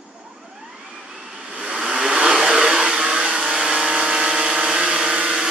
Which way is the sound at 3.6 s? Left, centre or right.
Centre.